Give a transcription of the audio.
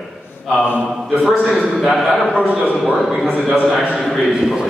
The first thing is that that approach doesn't work because it doesn't actually create deep relationships.